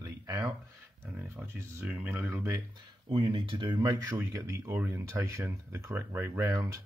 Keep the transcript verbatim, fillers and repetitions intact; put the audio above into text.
Out. And then if I just zoom in a little bit, all you need to do, make sure you get the orientation the correct way round.